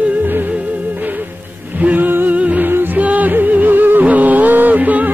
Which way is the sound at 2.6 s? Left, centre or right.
Right.